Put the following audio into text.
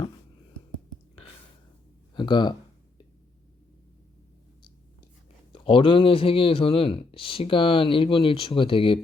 그러니까 어른의 세계에서는 시간 1분 1초가 되게